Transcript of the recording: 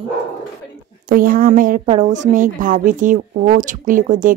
तो यहाँ हमारे पड़ोस में एक भाभी थी, वो छिपकली को देख।